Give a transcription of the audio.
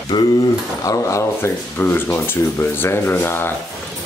Boo, I don't think Boo is going to, but Xandra and I